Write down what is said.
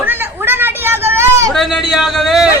உடனடியாகவே. உடனடியாகவே.